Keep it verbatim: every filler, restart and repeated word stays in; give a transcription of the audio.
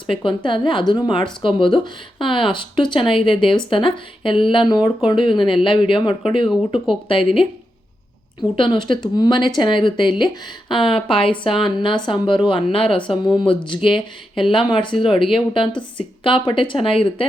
ಮಾಡಿಸ್ಬೇಕು ಅಂತ ಅಂದರೆ ಅದನ್ನು ಮಾಡಿಸ್ಕೊಬೋದು. ಅಷ್ಟು ಚೆನ್ನಾಗಿದೆ ದೇವಸ್ಥಾನ. ಎಲ್ಲ ನೋಡಿಕೊಂಡು ಇವಾಗ ನಾನೆಲ್ಲ ವೀಡಿಯೋ ಮಾಡ್ಕೊಂಡು ಇವಾಗ ಊಟಕ್ಕೆ ಹೋಗ್ತಾಯಿದ್ದೀನಿ. ಊಟನೂ ಅಷ್ಟೇ ತುಂಬಾ ಚೆನ್ನಾಗಿರುತ್ತೆ ಇಲ್ಲಿ. ಪಾಯಸ, ಅನ್ನ ಸಾಂಬಾರು, ಅನ್ನ ರಸಮು, ಮಜ್ಜಿಗೆ ಎಲ್ಲ ಮಾಡಿಸಿದ್ರು. ಅಡುಗೆ ಊಟ ಅಂತೂ ಸಿಕ್ಕಾಪಟ್ಟೆ ಚೆನ್ನಾಗಿರುತ್ತೆ.